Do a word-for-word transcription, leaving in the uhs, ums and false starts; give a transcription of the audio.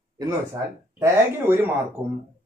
എന്ന് വെച്ചാൽ ടാഗിന് ഒരു മാർക്കും.